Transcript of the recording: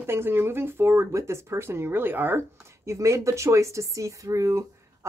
Things, and you're moving forward with this person. You really are. You've made the choice to see through.